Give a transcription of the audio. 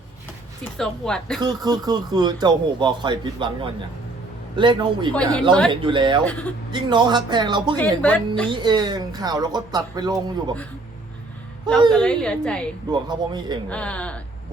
12 ขวด คือเจ้าหูบอกคอยผิดหวังย้อนอย่างเลขน้องอุ๋งอิงเนี่ย ข้อยเห็นเบิด เราเห็นอยู่แล้ว ยิ่งน้องฮักแพงเราเพิ่งเห็นวันนี้เองข่าวเราก็ตัดไปลงอยู่แบบ เราก็เลยเหลือใจ ดวงเขาบ่มีเองเลย อ่า